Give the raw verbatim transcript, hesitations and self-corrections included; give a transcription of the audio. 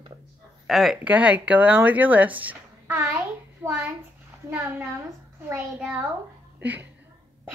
All right, go ahead. Go on with your list. I want Num Noms, Play-Doh.